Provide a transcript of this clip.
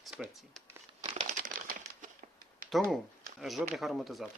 спеції. Тому жодних ароматизаторів.